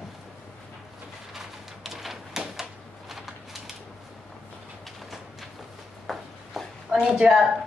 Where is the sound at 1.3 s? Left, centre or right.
Centre.